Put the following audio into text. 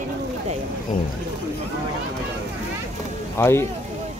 うん。はい。